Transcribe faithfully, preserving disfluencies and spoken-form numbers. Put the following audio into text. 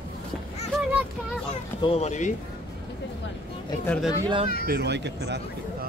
Todo Mariví. Este es de Dylan, pero hay que esperar que está.